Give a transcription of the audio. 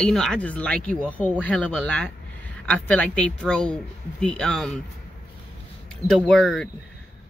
You know, I just like you a whole hell of a lot. I feel like they throw the word.